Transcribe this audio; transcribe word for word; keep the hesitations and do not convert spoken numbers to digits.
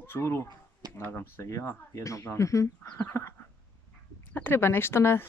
Curu, nadam se i ja jednog dana. Mhm. A treba nešto na